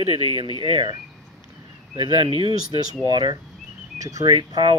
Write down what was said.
Humidity in the air. They then use this water to create power.